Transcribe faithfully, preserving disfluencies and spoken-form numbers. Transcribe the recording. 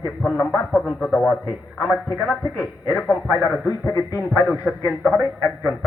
Phone number পর্যন্ত দেওয়া আছে। আমার ঠিকানা থেকে এরকম ফাইল আরো দুই থেকে তিন ফাইল ঔষধ কিনতে হবে একজন।